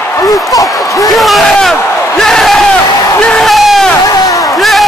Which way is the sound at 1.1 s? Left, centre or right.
Centre.